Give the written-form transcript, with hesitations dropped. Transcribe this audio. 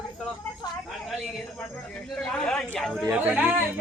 ಅವ್ರು.